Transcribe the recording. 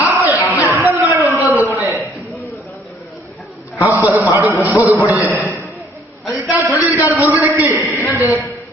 50 மாடு 9 பூனை. 50 மாடு 9 மணி. அதுதான் சொல்லியிருக்காரு முருகனுக்கு. என்னது?